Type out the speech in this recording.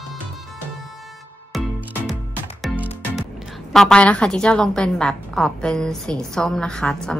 ต่อไปนะคะจิ๊กจะลงเป็นแบบออกเป็นสีส้มนะคะจะ